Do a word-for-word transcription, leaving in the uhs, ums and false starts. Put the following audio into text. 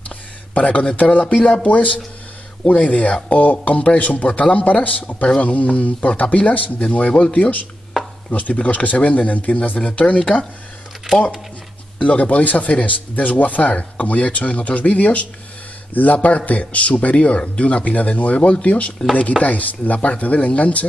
Para conectar a la pila, pues una idea, o compráis un portalámparas, o perdón, un portapilas de nueve voltios, los típicos que se venden en tiendas de electrónica, o lo que podéis hacer es desguazar, como ya he hecho en otros vídeos, la parte superior de una pila de nueve voltios, le quitáis la parte del enganche.